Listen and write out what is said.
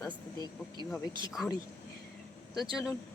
আস্তে দেখবো কীভাবে কি করি। তো চলুন।